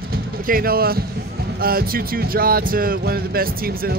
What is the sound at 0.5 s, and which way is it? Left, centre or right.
Speech, right.